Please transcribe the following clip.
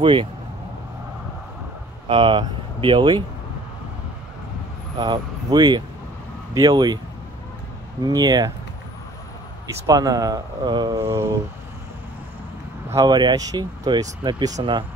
Вы белый, вы белый не испаноговорящий, то есть написано.